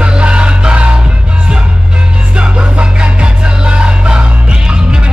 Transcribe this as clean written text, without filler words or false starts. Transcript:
Lie about? Stop, stop. What the fuck I got to lie about?